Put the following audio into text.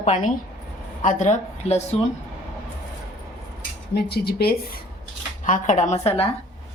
पाणी, अद्रक, लसूण, मिरचीची पेस्ट, हा खडा मसाला.